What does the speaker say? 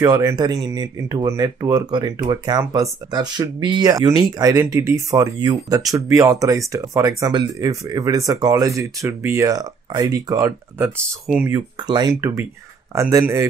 You are entering into a network or into a campus, there should be a unique identity for you that should be authorized. For example, if it is a college, it should be a ID card, that's whom you claim to be. And then